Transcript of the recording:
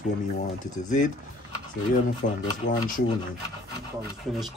Weh mi want it, is it? So yeah, mi fam, just go and show now. Fam, finish.